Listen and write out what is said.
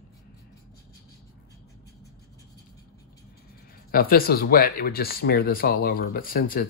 Now, if this was wet, it would just smear this all over, but since